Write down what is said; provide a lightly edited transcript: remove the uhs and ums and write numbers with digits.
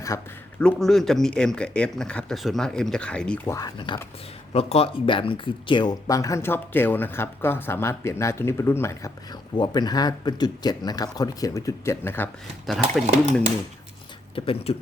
ครับลูกลื่นจะมี M กับ F นะครับ แต่ส่วนมาก M จะขายดีกว่านะครับ แล้วก็อีกแบบหนึงคือเจล บางท่านชอบเจลนะครับ ก็สามารถเปลี่ยนได้ตัวนี้เป็นรุ่นใหม่ครับ หัวเป็น5เป็นจุด7นะครับเขาที่เขียนไว้จุด7นะครับ แต่ถ้าเป็นอีกรุ่นหนึ่งนี่ จะเป็นจุด